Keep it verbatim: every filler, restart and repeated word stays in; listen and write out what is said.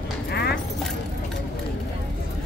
啊。